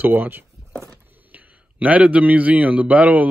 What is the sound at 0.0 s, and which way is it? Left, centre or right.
A man's voice, right.